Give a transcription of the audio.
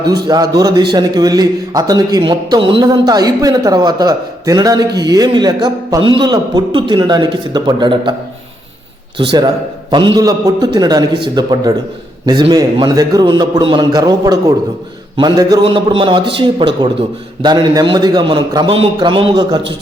ఆ దూరదేశానికి వెళ్ళి అతనికి మొత్తం ఉన్నదంతా అయిపోయిన తర్వాత తినడానికి ఏమీ లేక పందుల పొట్టు తినడానికి సిద్ధపడ్డాడట. చూసారా, పందుల పొట్టు తినడానికి సిద్ధపడ్డాడు. నిజమే, మన దగ్గర ఉన్నప్పుడు మనం గర్వపడకూడదు, మన దగ్గర ఉన్నప్పుడు మనం అతిశయపడకూడదు. దానిని నెమ్మదిగా మనం క్రమముగా ఖర్చు.